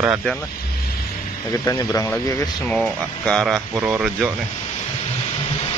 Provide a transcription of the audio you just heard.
Perhatian lah. Nah, kita nyebrang lagi ya guys, mau ke arah Purworejo nih.